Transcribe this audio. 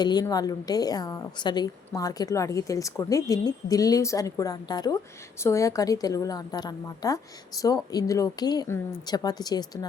తెలియని వాళ్ళు ఉంటే ఒకసారి మార్కెట్లో అడిగి తెలుసుకోండి. దీన్ని దిల్ లీవ్స్ అని కూడా అంటారు, సోయా కర్రీ తెలుగులో అంటారు అనమాట. సో ఇందులోకి చపాతీ చేస్తున్నాను.